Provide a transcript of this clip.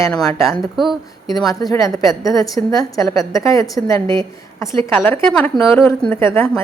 అనమాట. అందుకు ఇది మాత్రం చూడండి ఎంత పెద్దది వచ్చిందో, చాలా పెద్ద కాయ వచ్చిందండి. అసలు ఈ కలర్కే మనకు నోరు ఊరుతుంది కదా.